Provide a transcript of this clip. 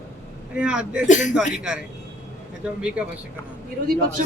आणि हा अध्यक्षांचा अधिकार आहे, त्याच्यावर मी काय भाष्य करणार? विरोधी पक्ष.